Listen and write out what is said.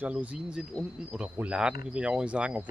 Jalousien sind unten oder Rouladen, wie wir ja auch sagen, obwohl